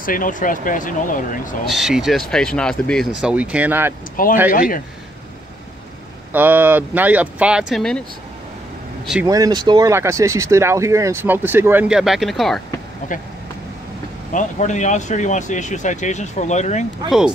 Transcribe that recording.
Say no trespassing, no loitering. So she just patronized the business, so we cannot. How long are you out here? Now you have 5-10 minutes. She went in the store, like I said, she stood out here and smoked a cigarette and got back in the car. Okay. Well, according to the officer, he wants to issue citations for loitering. Cool.